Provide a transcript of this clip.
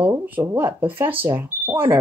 Or what? Professor Horner.